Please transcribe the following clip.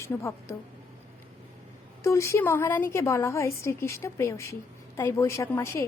ভক্ত। তুলসী মহারানীকে বলা হয় শ্রীকৃষ্ণ প্রেয়সী। তাই বৈশাখ মাসে।